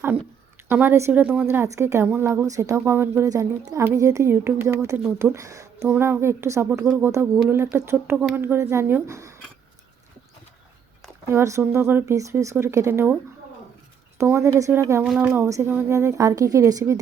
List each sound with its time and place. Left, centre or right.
0.7 s speech: right
1.6 s a woman's voice: right
3.2 s speech: right
3.8 s a woman's voice: right
5.9 s a woman's voice: right
9.0 s a woman's voice: right
11.3 s a woman's voice: right
12.1 s a woman's voice: right
14.2 s a woman's voice: right
15.0 s speech: centre
15.4 s a woman's voice: right